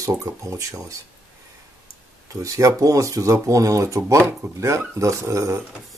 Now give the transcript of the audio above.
Сока получилось. То есть я полностью заполнил эту банку для